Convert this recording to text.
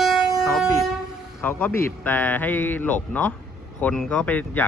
เขาก็บีบแต่ให้หลบเนาะคนก็ไปอยาก